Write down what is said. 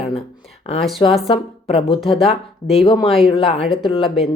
ആശ്വാസം, പ്രബുദ്ധത, ദൈവമായുള്ള ആഴത്തിലുള്ള.